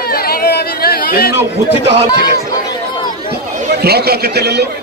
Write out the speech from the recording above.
ఎన్నో ఉచిత హామీలు డ్వాక్రా అక్క చెల్లెళ్ళు.